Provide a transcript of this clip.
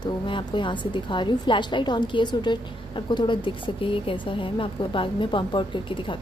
तो मैं आपको यहाँ से दिखा रही हूँ, flash light on की है सो that आपको थोड़ा दिख सके ये कैसा है। मैं आपको बाद में पंप आउट करके दिखाती हूँ।